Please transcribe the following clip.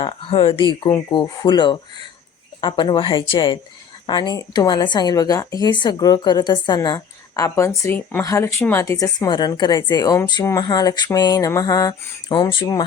हळदी कुंकू फुलं आपण वाहायचे आहेत. आणि तुम्हाला सांगेल बघा, हे सगळं करत असताना आपण श्री महालक्ष्मी मातेचं स्मरण करायचं आहे. ओम श्री महालक्ष्मी नमः, ओम श्री.